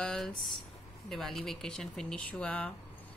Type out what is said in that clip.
Diwali vacation finish हुआ।